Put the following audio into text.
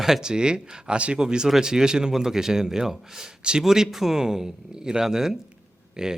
할지 아시고 미소를 지으시는 분도 계시는데요. 지브리풍이라는